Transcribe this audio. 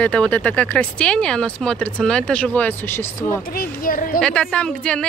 Это вот это как растение, оно смотрится, но это живое существо. Смотри, где рыба. Это там, где